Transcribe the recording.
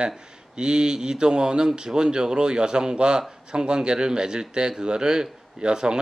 이 이동호는 기본적으로 여성과 성관계를 맺을 때 그거를 여성을